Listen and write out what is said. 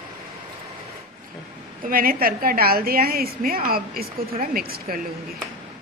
तो मैंने तड़का डाल दिया है इसमें, अब इसको थोड़ा मिक्स कर लूँगी।